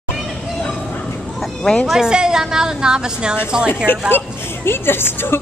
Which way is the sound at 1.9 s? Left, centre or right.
Centre.